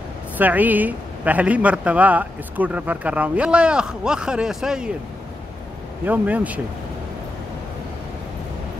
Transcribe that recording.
सही पहली मर्तबा स्कूटर पर कर रहा हूँ। यल्ला या वखर या सैयद, يوم يمشي.